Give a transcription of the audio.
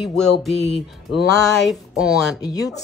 Will be live on YouTube.